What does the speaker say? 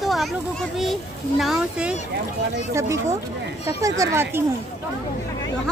तो आप लोगों को भी नाव से सभी को सफ़र करवाती हूँ।